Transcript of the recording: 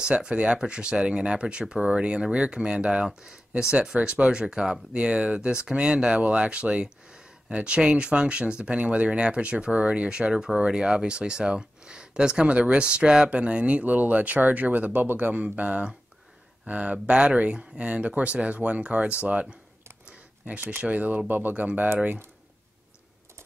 Set for the aperture setting and aperture priority, and the rear command dial is set for exposure comp. This command dial will actually change functions depending on whether you're in aperture priority or shutter priority, obviously. So it does come with a wrist strap and a neat little charger with a bubblegum battery, and of course it has one card slot. I actually show you the little bubblegum battery.